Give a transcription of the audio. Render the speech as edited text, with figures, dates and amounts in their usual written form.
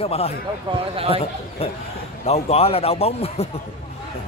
Các bạn ơi. Đầu cọ là sao ơi? Đầu cọ là đầu bóng.